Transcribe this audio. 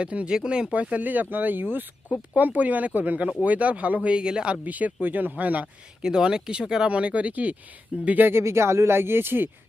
যে কোনো M45 আপনারা ইউজ খুব কম পরিমাণে করবেন, কারণ ওয়েদার ভালো হয়ে গেলে আর বিষের প্রয়োজন হয় না। কিন্তু অনেক কৃষকেরা মনে করে কি, বিঘাকে বিঘা আলু লাগিয়েছি,